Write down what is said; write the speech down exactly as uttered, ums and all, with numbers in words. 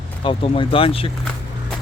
Автомайданчик.